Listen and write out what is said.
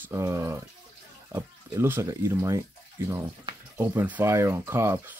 It looks like an Edomite, you know, open fire on cops.